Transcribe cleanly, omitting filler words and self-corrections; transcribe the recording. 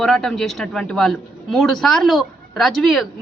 పోరాటం చేసినటువంటి వాళ్ళు 3 సార్లు రజ్వీ.